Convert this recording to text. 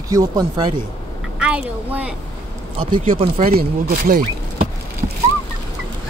You up on Friday. I don't want. I'll pick you up on Friday and we'll go play.